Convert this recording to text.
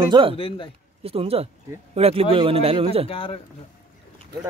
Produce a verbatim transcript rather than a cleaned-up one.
हुन्छ? हुँदैन दाइ। त्यस्तो हुन्छ? एउटा क्लिप गयो भने भाइरल हुन्छ? गाह्रो।